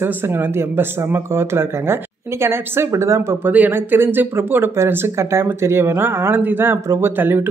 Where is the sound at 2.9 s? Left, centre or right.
Right.